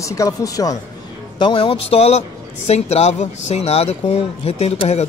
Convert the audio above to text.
Assim que ela funciona. Então é uma pistola sem trava, sem nada, com retendo o carregador.